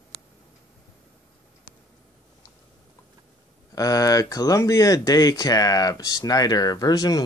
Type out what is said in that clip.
Columbia Day Cab Schneider version